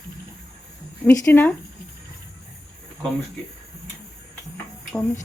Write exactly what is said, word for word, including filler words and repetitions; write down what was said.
মিষ্টি না? কম মিষ্টি। কম।